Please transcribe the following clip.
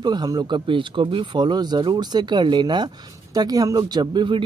हम लोग का पेज को भी फॉलो ज़रूर से कर लेना, ताकि हम लोग जब भी वीडियो।